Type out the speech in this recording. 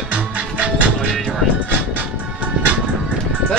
Oh yeah, you're right.